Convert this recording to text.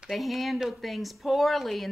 They handled things poorly in